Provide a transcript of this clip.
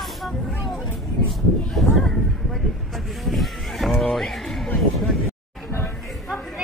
Ой.